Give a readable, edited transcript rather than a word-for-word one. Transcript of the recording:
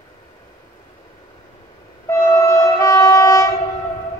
(no speech)